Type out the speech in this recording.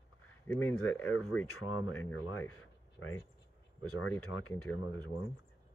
It means that every trauma in your life, right, was already talking to your mother's womb.